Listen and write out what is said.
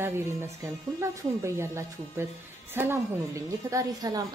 እግዚአብሔር ይመስገን። ሁላችሁም በያላችሁበት ሰላም ሁኑልኝ። የፈጣሪ ሰላም።